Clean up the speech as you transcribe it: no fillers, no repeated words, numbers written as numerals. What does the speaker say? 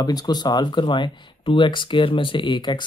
अब इसको सॉल्व करवाएं, 2x square में से एक x।